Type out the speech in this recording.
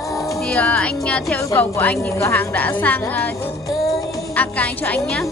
Thì anh theo yêu cầu của anh thì cửa hàng đã sang Akai cho anh nhé.